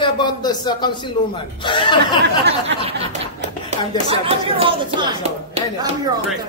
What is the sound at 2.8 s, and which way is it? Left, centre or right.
Speech, centre.